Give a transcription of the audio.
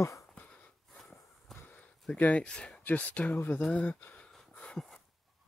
The gate's just over there.